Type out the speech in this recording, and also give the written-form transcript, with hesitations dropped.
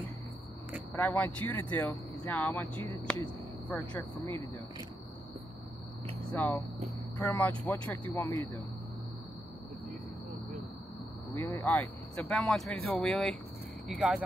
What I want you to do is now I want you to choose for a trick for me to do. So, pretty much, what trick do you want me to do? A wheelie? Alright, so Ben wants me to do a wheelie. You guys,